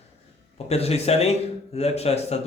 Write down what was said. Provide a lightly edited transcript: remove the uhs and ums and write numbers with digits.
Po pierwszej serii lepsza jest ta.